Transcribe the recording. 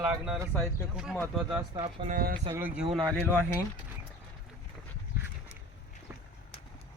लागणारं साहित्य खूप महत्त्वाचं असतं. आपण सगळं घेऊन आलेलो आहे.